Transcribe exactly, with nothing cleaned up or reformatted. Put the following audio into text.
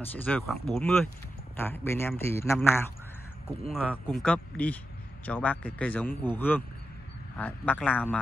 Nó sẽ rơi khoảng bốn mươi. Đấy, bên em thì năm nào cũng uh, cung cấp đi cho bác cái cây giống gù hương. Đấy, bác nào mà.